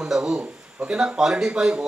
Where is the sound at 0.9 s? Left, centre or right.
Centre.